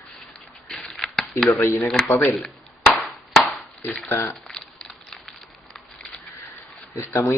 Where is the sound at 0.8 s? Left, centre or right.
Centre.